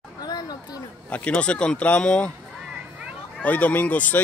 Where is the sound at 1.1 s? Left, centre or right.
Centre.